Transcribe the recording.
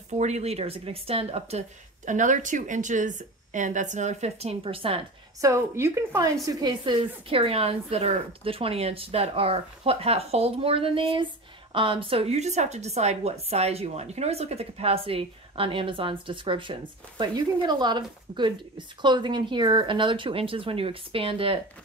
40 liters. It can extend up to another 2 inches, and that's another 15%. So you can find suitcases, carry-ons that are the 20-inch that are hold more than these. So you just have to decide what size you want. You can always look at the capacity on Amazon's descriptions, but you can get a lot of good clothing in here, another 2 inches when you expand it.